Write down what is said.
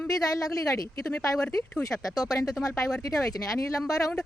जायला लागली गाडी की तुम्ही पायवरती ठेवू शकता, तोपर्यंत तुम्हाला पायवरती ठेवायची नाही. आणि लंबा राऊंड.